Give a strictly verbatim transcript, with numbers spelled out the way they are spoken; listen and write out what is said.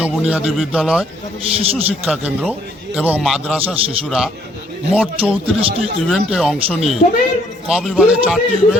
বুনিয়াদী বিদ্যালয়, শিশু শিক্ষা কেন্দ্র এবং মাদ্রাসার শিশুরা মোট চৌত্রিশটি ইভেন্টে অংশ নিয়ে ক বিভাগে চারটি ইভেন্ট।